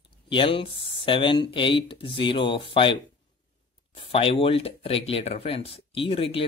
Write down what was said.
L7805 5 volt regulator friends. ఈ regulator.